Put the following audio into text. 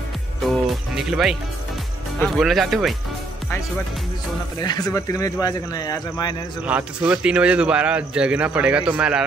तो निखिल भाई कुछ बोलना चाहते हो भाई? भाई सुबह 3 बजे सोना पड़ेगा, सुबह 3 बजे दोबारा जगना है यार, रामायण है सुबह। हाँ तो सुबह 3 बजे दोबारा जगना पड़ेगा, तो मैं अलार्म।